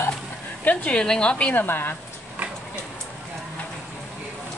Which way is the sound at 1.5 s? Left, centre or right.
Left.